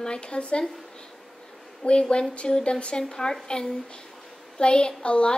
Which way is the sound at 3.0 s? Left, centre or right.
Left.